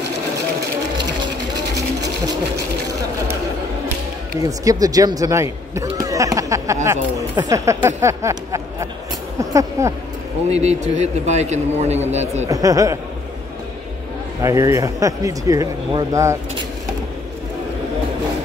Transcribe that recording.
You can skip the gym tonight. As always. Only need to hit the bike in the morning and that's it. I hear you. I need to hear more than that.